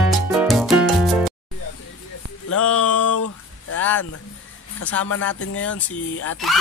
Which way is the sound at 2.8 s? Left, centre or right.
Left.